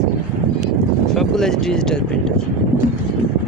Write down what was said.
সবগুলো digital printer.